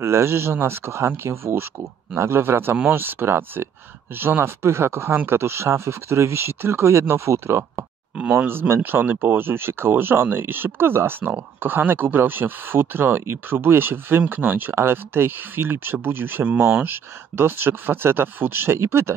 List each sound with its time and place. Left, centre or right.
0.0 s speech: right
8.2 s speech: centre